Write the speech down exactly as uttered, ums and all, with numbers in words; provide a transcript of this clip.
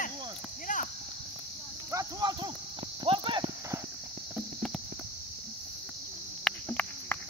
Mira.